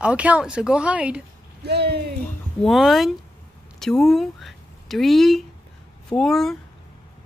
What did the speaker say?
I'll count, so go hide. Yay! 1, 2, 3, 4.